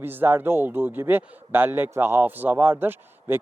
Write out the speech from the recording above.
Bizlerde olduğu gibi bellek ve hafıza vardır ve